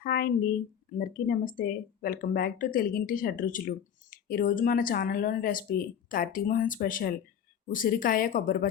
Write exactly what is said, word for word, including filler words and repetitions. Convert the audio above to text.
Hi అండి, అందరికీ నమస్తే. Welcome back to తెలుగింటి షడ్రుచులు. ఈరోజు మన ఛానల్లోని రెసిపీ కార్తీక మాసం స్పెషల్ ఉసిరికాయ కొబ్బరి.